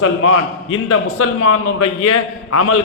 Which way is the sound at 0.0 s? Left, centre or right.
Left.